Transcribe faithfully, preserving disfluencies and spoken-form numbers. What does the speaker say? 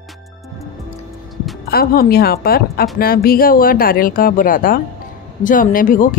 अब हम यहाँ पर अपना भीगा हुआ नारियल का बुरादा जो हमने भिगो के।